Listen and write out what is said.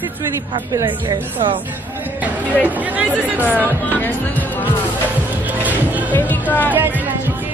It's really popular here, so you guys You guys is so bomb. Then we got.